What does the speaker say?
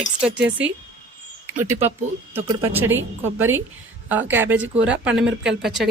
Next వచ్చేసి ఉట్టిపప్పు, తొక్కుడు పచ్చడి, కొబ్బరి, క్యాబేజీ కూర, పండుమిరపకాయల పచ్చడి.